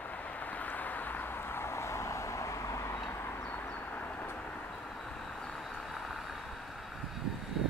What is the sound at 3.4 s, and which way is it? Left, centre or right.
Vehicle, left.